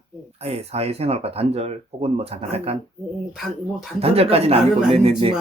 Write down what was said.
아예 사회생활과 단절 혹은 뭐 잠깐 잠깐 뭐 단절까지는 아니고, 네네네.